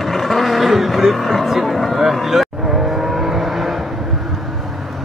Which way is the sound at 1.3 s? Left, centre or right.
Centre.